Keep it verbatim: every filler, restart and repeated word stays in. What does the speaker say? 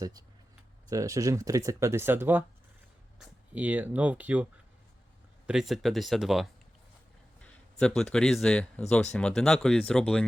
Це Shijing тридцять п'ятдесят два і Novq тридцять п'ятдесят два. Це плиткорізи зовсім одинакові, зроблені.